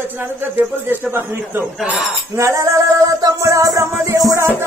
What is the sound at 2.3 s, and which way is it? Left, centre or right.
A man's voice, right.